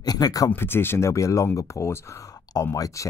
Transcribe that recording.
in a competition, there'll be a longer pause on my chest.